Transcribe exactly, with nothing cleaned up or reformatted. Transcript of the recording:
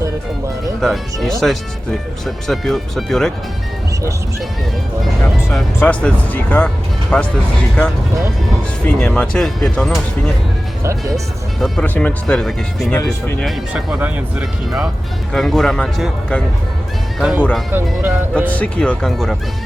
Cztery homary. Tak, i sześć tych prze, przepiu, przepiórek. Sześć przepiórek, dobrze. Ja prze, Pasztet z dzika, pasztet z dzika. Tak, Świnie macie? Pieczoną świnię? Tak jest. To prosimy cztery takie świnie pieczone. cztery świnie i przekładaniec z rekina. Kangura macie? Kan kangura. Kangura. y, To trzy kilo kangura, proszę.